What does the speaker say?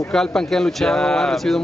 Naucalpan que han luchado, han recibido.